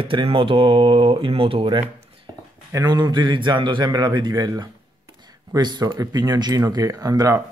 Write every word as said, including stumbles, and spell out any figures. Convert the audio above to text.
Mettere in moto il motore e non utilizzando sempre la pedivella. Questo è il pignoncino che andrà.